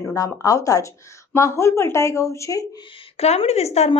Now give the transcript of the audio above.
નામ આવતા જ માહોલ પલટાઈ ગયો છે. ગ્રામીણ વિસ્તારમાં.